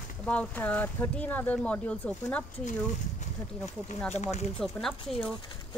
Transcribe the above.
About 13 other modules open up to you, 13 or 14 other modules open up to you.